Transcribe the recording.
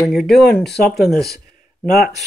When you're doing something that's not